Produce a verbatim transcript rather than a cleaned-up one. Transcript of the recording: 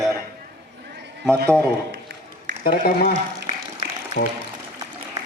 ಯಾರು? ಮತ್ತೋರು ಕರೆಕ್ಟಮ್ಮ? ಓಕೆ.